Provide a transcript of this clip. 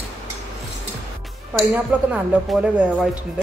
പൈനാപ്പിളൊക്കെ നല്ലപോലെ വേവായിട്ടുണ്ട്.